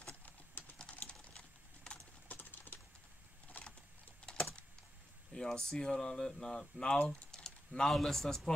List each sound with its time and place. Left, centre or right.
0.9 s typing: centre
2.2 s typing: left
3.6 s vehicle: left
5.3 s speech: centre
7.2 s typing: centre
7.9 s speech: centre